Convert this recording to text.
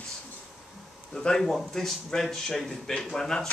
That they want this red shaded bit when that's